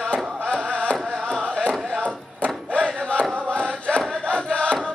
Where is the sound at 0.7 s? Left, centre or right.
Left.